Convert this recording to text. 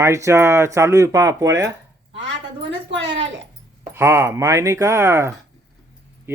माईच्या चालू आहे पहा पोळ्या. हा, आता दोनच पोळ्या राहिल्या. हा, माय नाही का.